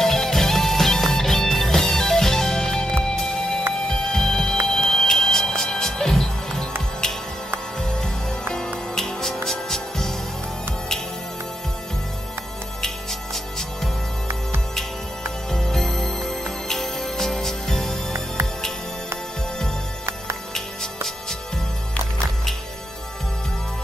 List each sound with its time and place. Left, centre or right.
0.0 s music: centre
8.0 s music: centre
12.8 s music: centre
15.5 s music: centre
20.5 s music: centre